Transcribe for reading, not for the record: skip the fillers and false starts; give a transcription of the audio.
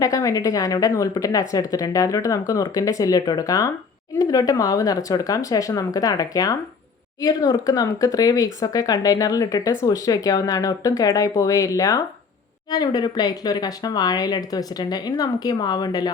ഉണ്ടാക്കാൻ വേണ്ടിയിട്ട് ഞാനിവിടെ നൂൽപുട്ടിന്റെ അച്ച എടുത്തിട്ടുണ്ട്. അതിലോട്ട് നമുക്ക് നുറുക്കിന്റെ ചില്ലിട്ട് കൊടുക്കാം. ഇനി ഇതിലോട്ട് മാവ് നിറച്ച് കൊടുക്കാം. ശേഷം നമുക്കിത് അടയ്ക്കാം. ഈ ഒരു നുറുക്ക് നമുക്ക് 3 വീക്സൊക്കെ കണ്ടെയ്നറിലിട്ടിട്ട് സൂക്ഷിച്ച് വെക്കാവുന്നതാണ്. ഒട്ടും കേടായി പോവുകയില്ല. ഞാനിവിടെ ഒരു പ്ലേറ്റിൽ ഒരു കഷ്ണം വാഴയിലെടുത്ത് വെച്ചിട്ടുണ്ട്. ഇനി നമുക്ക് ഈ മാവുണ്ടല്ലോ,